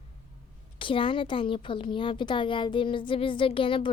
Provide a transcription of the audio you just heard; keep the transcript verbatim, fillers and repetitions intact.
Kira neden yapalım ya? Bir daha geldiğimizde biz de gene burada.